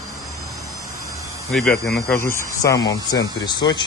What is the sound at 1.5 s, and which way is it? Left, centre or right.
Speech, centre.